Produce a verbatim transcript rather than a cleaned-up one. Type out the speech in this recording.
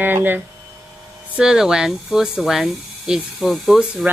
And third one, fourth one is for both.